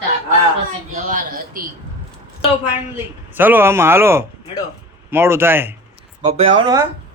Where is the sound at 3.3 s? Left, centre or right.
Centre.